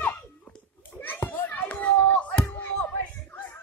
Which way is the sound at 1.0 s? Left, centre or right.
Left.